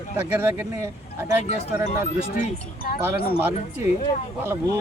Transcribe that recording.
దగ్గర దగ్గరనే అటాక్ చేస్తారన్న దృష్టి వాళ్ళను మరిచి వాళ్ళ.